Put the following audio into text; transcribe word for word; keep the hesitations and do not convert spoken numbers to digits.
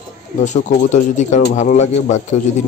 দর্শক, কবুতর যদি কারো ভালো লাগে বা কেউ যদি